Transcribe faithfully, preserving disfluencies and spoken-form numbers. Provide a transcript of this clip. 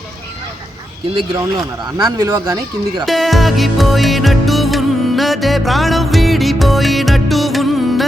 కిందికి గ్రౌండ్లో ఉన్నారు. అన్నాన్ని విలువ కానీ కిందికి రా. ఆగిపోయినట్టు ఉన్నదే, ప్రాణం వీడిపోయినట్టు ఉన్న.